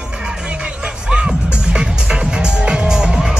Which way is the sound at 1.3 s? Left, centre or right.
Centre.